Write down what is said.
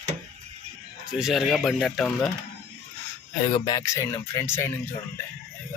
చూశారుగా బండి ఎట్టా ఉందో. అదిగో back side, front side నుంచి చూడండి. అదిగో.